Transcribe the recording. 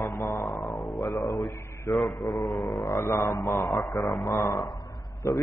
वलहु शुक्र अला मा अकरमा।